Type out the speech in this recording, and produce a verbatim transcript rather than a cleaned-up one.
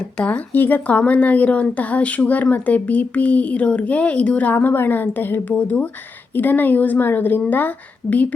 ಈಗ ಕಾಮನ್ ಆಗಿರುವಂತಹ ಶುಗರ್ ಮತ್ತು ಬಿ ಪಿ ಇರೋರಿಗೆ ಇದು ರಾಮಬಾಣ ಅಂತ ಹೇಳ್ಬೋದು. ಇದನ್ನು ಯೂಸ್ ಮಾಡೋದ್ರಿಂದ ಬಿ ಪಿ.